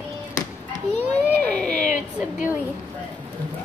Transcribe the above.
Ew, it's so gooey.